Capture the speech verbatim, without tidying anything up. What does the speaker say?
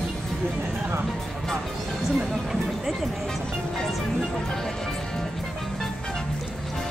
Kusema no, bajaji na.